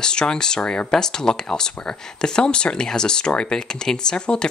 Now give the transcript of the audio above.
A strong story are best to look elsewhere. The film certainly has a story, but it contains several different